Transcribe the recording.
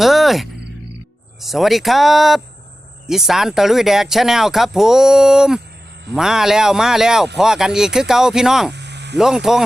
เอ้ย สวัสดีครับ อีสานตะลุยแดก Channel ครับผม มาแล้วมาแล้วพ้อกันอีกคือเก่าพี่น้อง ลงทง